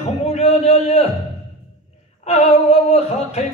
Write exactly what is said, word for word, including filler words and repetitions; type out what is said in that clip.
مولانا يا أو خاقي.